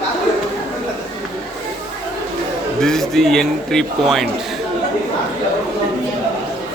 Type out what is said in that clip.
This is the entry point.